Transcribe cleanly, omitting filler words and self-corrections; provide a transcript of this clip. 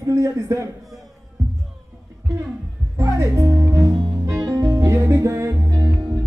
The ladies them. Ready? Baby girl.